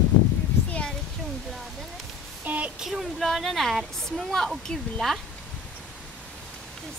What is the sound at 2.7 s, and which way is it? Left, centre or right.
Speech, centre.